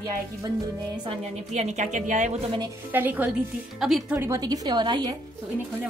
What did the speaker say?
दिया है कि बंधु ने, सानिया ने, प्रिया ने क्या क्या दिया है, वो तो मैंने पहले ही खोल दी थी। अभी थोड़ी बहुत ही गिफ्ट और आई है तो इन्हें खोलने।